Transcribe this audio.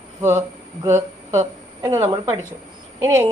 ഫ്, ഗ, ഹ എന്ന് നമ്മൾ പഠിച്ചു. ഇനി.